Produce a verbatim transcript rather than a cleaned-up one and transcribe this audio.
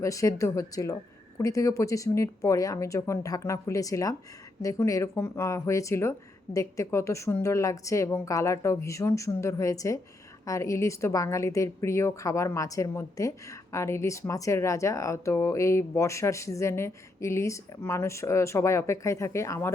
সেদ্ধ হচ্ছিল। কুড়ি থেকে পঁচিশ মিনিট পরে আমি যখন ঢাকনা খুলেছিলাম, দেখুন এরকম হয়েছিল। দেখতে কত সুন্দর লাগছে এবং কালারটাও ভীষণ সুন্দর হয়েছে। আর ইলিশ তো বাঙালিদের প্রিয় খাবার মাছের মধ্যে, আর ইলিশ মাছের রাজা। তো এই বর্ষার সিজনে ইলিশ মানুষ সবাই অপেক্ষায় থাকে। আমার।